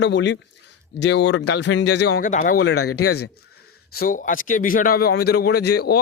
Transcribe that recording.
বলি যে ওর গার্লফ্রেন্ড যে আছে আমাকে দাদা বলে ডাকে, ঠিক আছে। সো আজকে বিষয়টা হবে অমিতের উপরে যে ও।